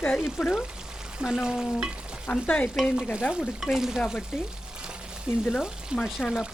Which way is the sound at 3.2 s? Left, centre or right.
Left.